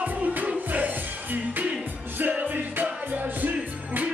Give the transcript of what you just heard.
U trupe i ti želiš da ja živim.